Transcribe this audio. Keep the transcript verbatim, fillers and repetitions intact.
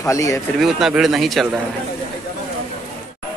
खाली है, फिर भी उतना भीड़ नहीं चल रहा है।